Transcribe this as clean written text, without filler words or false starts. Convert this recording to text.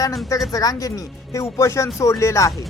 त्यानंतर जरांगेंनी हे उपोषण सोडलेलं आहे.